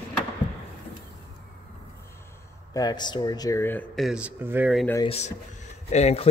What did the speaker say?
Back storage area is very nice and clean.